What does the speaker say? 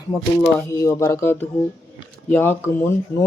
ரஹ்மத்துல்லாஹி வபரகாத்துஹு. யாக்கு முன் நூன்.